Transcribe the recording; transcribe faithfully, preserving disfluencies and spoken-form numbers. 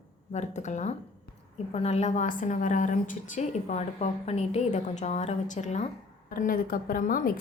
வறுத்துக்கலாம். இப்போ நல்லா வாசனை வர ஆரம்பிச்சிருச்சு. இப்போ அடுப்பு ஆஃப் பண்ணிவிட்டு இதை கொஞ்சம் ஆற வச்சிடலாம். ஆறுனதுக்கப்புறமா மிக்ஸ்.